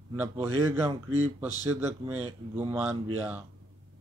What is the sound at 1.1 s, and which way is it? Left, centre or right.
Speech, right.